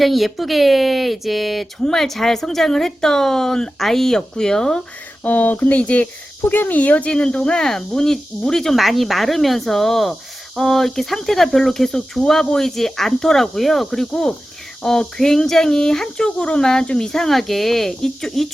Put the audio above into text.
예쁘게 이제 정말 잘 성장을 했던 아이였고요. 근데 이제 폭염이 이어지는 동안 물이 좀 많이 마르면서 이렇게 상태가 별로 계속 좋아 보이지 않더라고요. 그리고 굉장히 한쪽으로만 좀 이상하게 이쪽.